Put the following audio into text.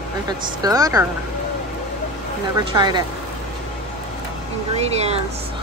If it's good or never tried it. Ingredients.